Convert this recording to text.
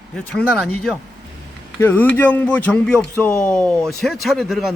장난 아니죠? 그 의정부 정비업소 세 차례 들어간.